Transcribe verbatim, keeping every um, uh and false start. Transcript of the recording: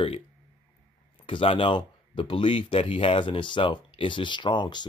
Because I know the belief that he has in himself is his strong suit.